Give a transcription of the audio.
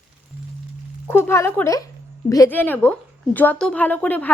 খুব ভালো করে ভেজে নেব। যত ভালো করে।